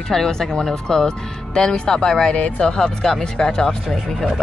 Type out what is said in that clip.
We tried to go a second one, it was closed. Then we stopped by Rite Aid, so Hubs got me scratch offs to make me feel better.